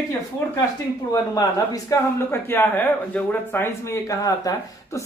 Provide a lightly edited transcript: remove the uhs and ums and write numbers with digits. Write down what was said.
देखिए फोरकास्टिंग पूर्वानुमान, अब इसका हम लोग का क्या है जरूरत, साइंस में ये कहाँ आता है, तो।